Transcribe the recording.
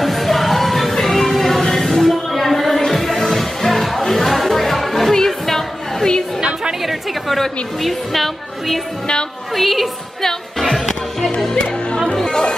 Please, no. Please, no. I'm trying to get her to take a photo with me. Please, no. Please, no. Please, no.